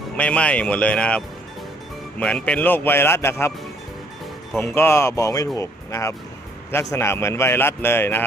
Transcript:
ไม่ไหม้หมดเลยนะครับ เหมือนเป็นโรคไวรัสนะครับ ผมก็บอกไม่ถูกนะครับ ลักษณะเหมือนไวรัสเลยนะครับ